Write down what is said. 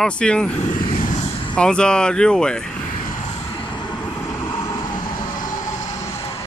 Crossing on the railway.